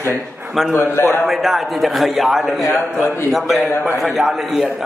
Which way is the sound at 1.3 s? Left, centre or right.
Centre.